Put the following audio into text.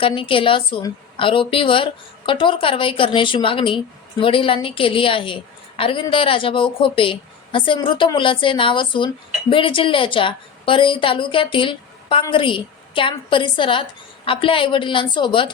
केला असून आरोपीवर कठोर कारवाई करण्याची मागणी वडिलांनी केली आहे. अरविंद राजाभाऊ खोपे असे मृत मुलाचे नाव असून बीड जिल्ह्याच्या परळी तालुक्यातील पांगरी कॅम्प परिसरात आपल्या आईवडिलांसोबत.